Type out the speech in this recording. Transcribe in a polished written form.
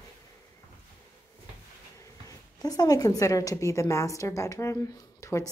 This I would consider to be the master bedroom towards